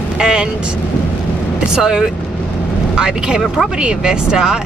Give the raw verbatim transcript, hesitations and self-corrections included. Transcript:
And so I became a property investor.